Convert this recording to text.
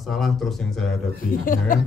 Masalah terus yang saya hadapi, ya kan?